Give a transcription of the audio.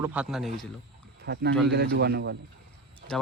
পুরো ফাতনা নিয়ে গেছিলো। ফাতনা নিয়ে গেলে ডুবানো বলে।